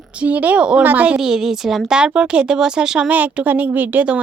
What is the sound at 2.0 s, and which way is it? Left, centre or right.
Speech, right.